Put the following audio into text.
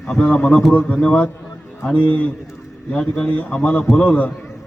आपल्याला मनपूर्वक धन्यवाद आणि या ठिकाणी आम्हाला बोलवलं.